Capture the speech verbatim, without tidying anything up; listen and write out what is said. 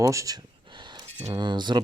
Zrobię.